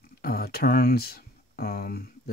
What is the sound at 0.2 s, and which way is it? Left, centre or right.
Speech, left.